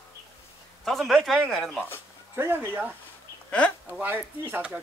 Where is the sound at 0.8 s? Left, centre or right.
Centre.